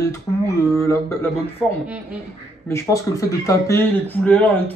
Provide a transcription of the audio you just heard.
Les trous, la bonne forme. Mais je pense que le fait de taper les couleurs et tout.